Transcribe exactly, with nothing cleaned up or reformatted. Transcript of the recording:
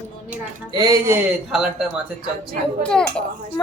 এই যে থালাটা মাছের চচ্চড়ি।